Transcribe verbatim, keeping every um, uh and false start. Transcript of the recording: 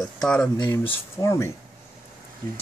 Thought of names for me. You